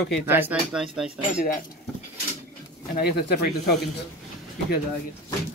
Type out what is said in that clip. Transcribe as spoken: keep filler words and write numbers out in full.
Okay, nice, nice, nice, nice, nice. I'll do that. And I guess I separate the tokens because I get.